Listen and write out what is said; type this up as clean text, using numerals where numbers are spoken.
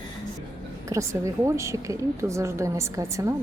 Красиві горщики, і тут завжди низька ціна.